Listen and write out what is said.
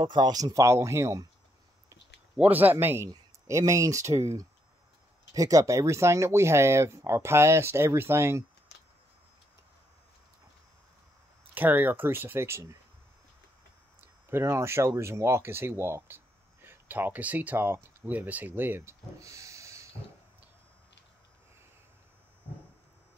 Our cross and follow him. What does that mean? It means to pick up everything that we have, our past, everything, carry our crucifixion. Put it on our shoulders and walk as he walked. Talk as he talked, live as he lived.